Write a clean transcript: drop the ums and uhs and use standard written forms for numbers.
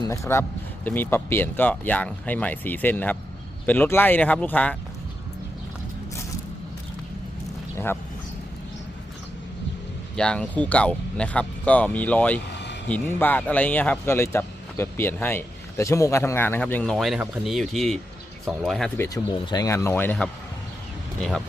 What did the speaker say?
นะครับ จะมีปรับเปลี่ยนก็ยางให้ใหม่4เส้นนะครับ เป็นรถไล่นะครับลูกค้า นะครับ ยางคู่เก่านะครับ ก็มีรอยหินบาดอะไรเงี้ยครับ ก็เลยจับเปลี่ยนให้ แต่ชั่วโมงการทำงานนะครับยังน้อยนะครับคันนี้อยู่ที่ 251 ชั่วโมงใช้งานน้อยนะครับ นี่ครับ